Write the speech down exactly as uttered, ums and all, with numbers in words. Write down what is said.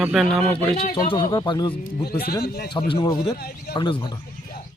আপনার নাম ও পরিচয়। চঞ্চল সরকার, পাগলিগঞ্জ বুথ প্রেসিডেন্ট, ছাব্বিশ নম্বর বুথের পাগলিগঞ্জ ভাটা।